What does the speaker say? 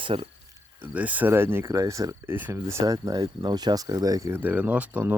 Десь середній крейсер 80, навіть на участках деяких 90. Ну,